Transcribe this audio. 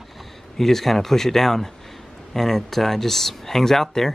You just kind of push it down and it just hangs out there.